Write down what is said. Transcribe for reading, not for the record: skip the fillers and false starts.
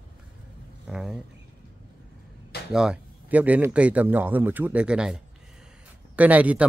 Đấy. Rồi, tiếp đến những cây tầm nhỏ hơn một chút, đây cây này. Cây này thì tầm